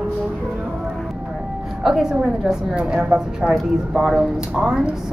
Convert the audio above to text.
Okay, so we're in the dressing room and I'm about to try these bottoms on.